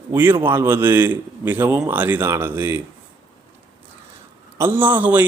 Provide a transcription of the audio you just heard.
உயிர் வாழ்வது மிகவும் அரிதானது. அல்லாஹுவை